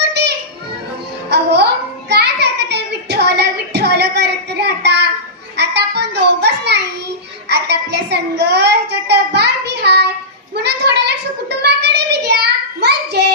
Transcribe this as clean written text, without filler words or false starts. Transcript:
होती. अहो, काय सारखं ते विठ्ठल विठ्ठल करत राहता? आता आपण दोघच नाही, आता आपल्या संग छोट बाळ बी हाय, म्हणून थोडं लक्ष कुटुंबाकडे बी द्या. म्हणजे?